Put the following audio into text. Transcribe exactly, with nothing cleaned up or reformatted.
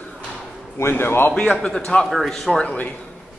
Window. I'll be up at the top very shortly.